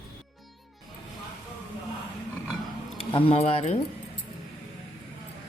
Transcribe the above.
అమ్మవారు.